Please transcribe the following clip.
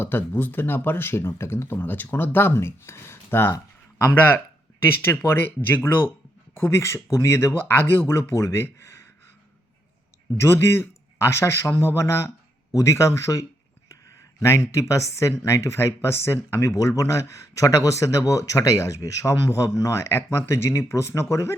অর্থাৎ বুঝতে না পারো, সেই নোটটা কিন্তু তোমার কাছে কোনো দাম নেই। তা আমরা টেস্টের পরে যেগুলো খুবই কমিয়ে দেবো, আগে ওগুলো পড়বে। যদি আসার সম্ভাবনা অধিকাংশই 90%, 95%, আমি বলবো না ছটা কোশ্চেন দেবো ছটাই আসবে, সম্ভব নয়। একমাত্র যিনি প্রশ্ন করবেন।